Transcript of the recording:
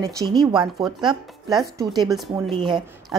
चीनी 1/4 cup plus 2 tablespoon ली है।